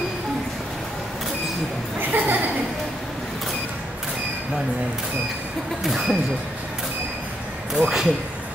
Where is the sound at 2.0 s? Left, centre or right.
Right.